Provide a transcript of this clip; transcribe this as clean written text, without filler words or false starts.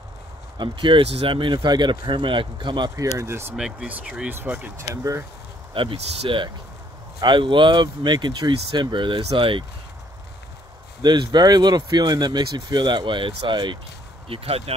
I'm curious, does that mean if I get a permit, I can come up here and just make these trees fucking timber? That'd be sick. I love making trees timber. There's very little feeling that makes me feel that way. It's like you cut down.